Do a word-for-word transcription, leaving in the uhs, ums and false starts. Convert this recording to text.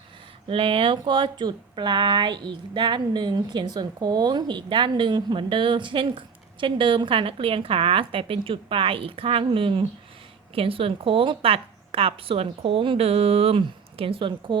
แล้วก็จุดปลายอีกด้านหนึ่งเขียนส่วนโค้งอีกด้านหนึ่งเหมือนเดิมเช่นเช่นเดิมค่ะนักเรียนขาแต่เป็นจุดปลายอีกข้างหนึ่ง เขียนส่วนโค้งตัดกับส่วนโค้งเดิม เขียนส่วนโค้ง